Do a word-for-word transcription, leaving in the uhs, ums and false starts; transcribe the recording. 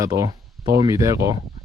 도움이 되고.